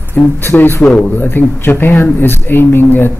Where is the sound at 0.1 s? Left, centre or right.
Left.